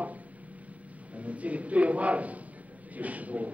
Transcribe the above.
那么这个对话呢，就使得我。